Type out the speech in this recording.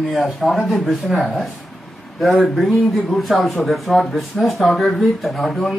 We have started the business, they are bringing the goods also. That's what business started with, not only.